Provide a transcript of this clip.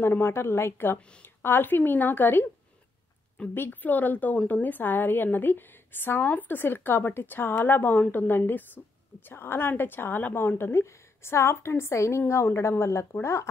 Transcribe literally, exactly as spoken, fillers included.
అనమాట. Like Alfie meenakari big ఫ్లోరల్తో ఉంటుంది శారీ అన్నది. సాఫ్ట్ సిల్క్ కాబట్టి చాలా బాగుంటుందండి. చాలా అంటే చాలా బాగుంటుంది. సాఫ్ట్ అండ్ షైనింగ్గా ఉండడం వల్ల కూడా.